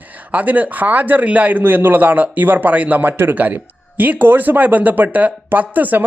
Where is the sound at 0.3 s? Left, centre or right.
Right.